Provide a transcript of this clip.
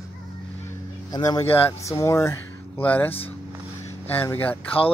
And then we got some more lettuce. And we got